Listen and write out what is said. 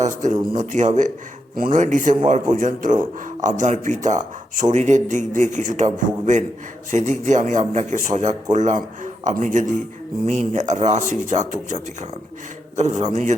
স্বাস্থ্যের উন্নতি হবে। 15ই ডিসেম্বর পর্যন্ত আপনার পিতা শরীরের দিক দিয়ে কিছুটা ভুগবেন, সেদিক দিয়ে আমি আপনাকে সজাগ করলাম। আপনি যদি মীন রাশির জাতক জাতিকা হন, তাহলে আপনি যদি